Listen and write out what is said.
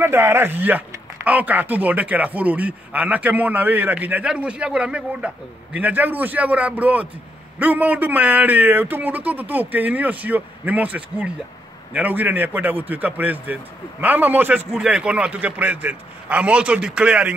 Ndaragia oka atũthondekera bũrũri, anake mona wĩra, nginya Jaruo ciagũra mĩgũnda, nginya Jaruo ciagũra mburoti. Rĩu maũndũ maya rĩ, tũmũndũ tũtũ tũkĩini ũcio nĩ Moses Kuria. Nĩaraugire nĩ ekwenda gũtuĩka president. Mama Moses Kuria angĩkorwo no atuĩke president, I'm also declaring.